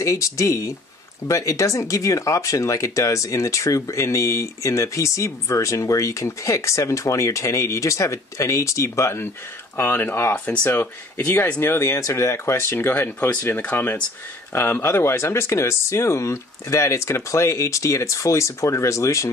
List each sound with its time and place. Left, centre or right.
0.0 s speech: left
10.3 s speech: left